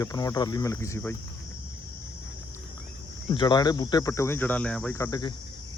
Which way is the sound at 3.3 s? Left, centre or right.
Centre.